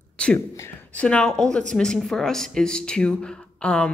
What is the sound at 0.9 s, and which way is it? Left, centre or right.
Speech, centre.